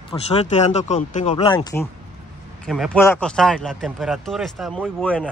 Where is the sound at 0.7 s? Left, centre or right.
Left.